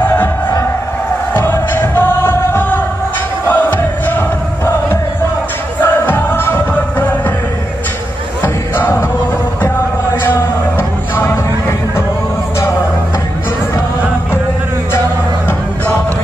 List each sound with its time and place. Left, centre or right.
0.0 s music: left
3.4 s crowd: left
5.8 s music: left
8.7 s music: left
9.6 s a sound: left
10.8 s music: left